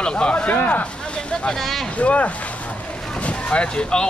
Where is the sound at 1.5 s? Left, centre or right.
Centre.